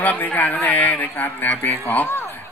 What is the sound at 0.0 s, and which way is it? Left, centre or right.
Speech, left.